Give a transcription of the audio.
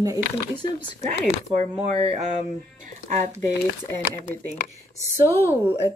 Na itong isubscribe for more updates and everything. So,